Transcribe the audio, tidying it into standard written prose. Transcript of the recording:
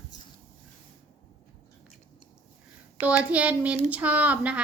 ตัวที่แอดมินชอบนะคะ